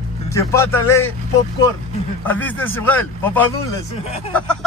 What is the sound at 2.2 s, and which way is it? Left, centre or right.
Speech, centre.